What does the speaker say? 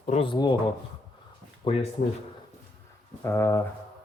Розлого пояснив.